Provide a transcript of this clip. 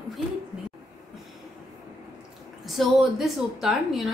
Wait me. So this Ubtan, you know,